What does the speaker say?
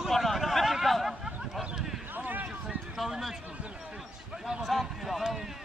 Cały mecz.